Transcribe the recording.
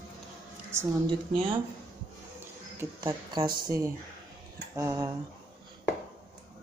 Selanjutnya kita kasih.